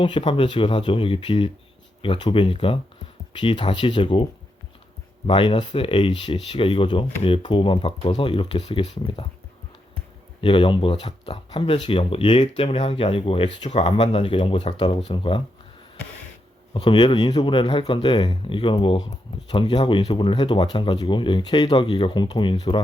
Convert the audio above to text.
조금씩 판별식을 하죠. 여기 b가 두 배니까 b 다시 제곱 마이너스 ac, c가 이거죠. 얘 부호만 바꿔서 이렇게 쓰겠습니다. 얘가 0보다 작다. 판별식이 0보다, 얘 때문에 하는 게 아니고 x축과 안 만나니까 0보다 작다라고 쓰는 거야. 그럼 얘를 인수분해를 할 건데 이거는 뭐 전개하고 인수분해를 해도 마찬가지고 여기 k 더하기 2가 공통인수라.